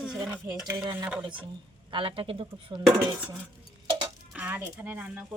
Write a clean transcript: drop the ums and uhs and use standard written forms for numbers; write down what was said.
সেখানে ভেজ ডাল রান্না করেছি, কালারটা কিন্তু খুব সুন্দর হয়েছে। আর এখানে রান্না।